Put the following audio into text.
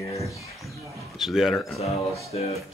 So the other. It's all stiff.